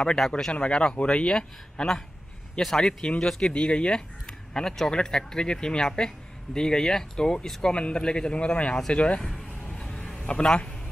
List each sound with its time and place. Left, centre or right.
0.3 s speech: centre
9.2 s a sound: centre
10.2 s speech: centre